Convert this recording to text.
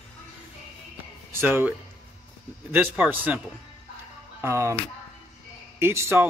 So this part's simple. Each saw